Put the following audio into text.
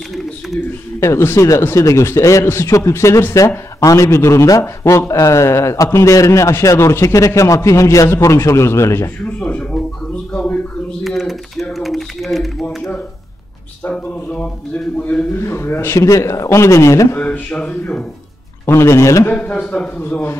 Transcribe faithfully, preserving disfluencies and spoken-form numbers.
Isıyla gösteriyor. Evet, ısıyı da, ısıyı da gösteriyor. Eğer ısı çok yükselirse ani bir durumda o e, akım değerini aşağı doğru çekerek hem aküyü hem cihazı korumuş oluyoruz böylece. Şunu soracağım. O kırmızı kabloyu kırmızı yere, siyah kabloyu siyah boyunca biz takmadığımız zaman bize bir uyarı veriyor mu? Veya Şimdi onu deneyelim. E, şarj ediyor mu? Onu deneyelim. Ben ters taktığım zaman.